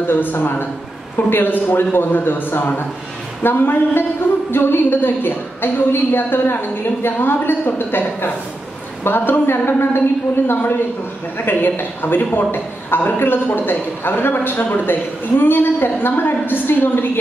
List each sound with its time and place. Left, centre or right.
0.0 s a woman's voice: left